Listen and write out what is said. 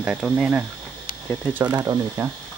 Ntawd rau nej na, thiab thiaj tso dag rau nws thiab.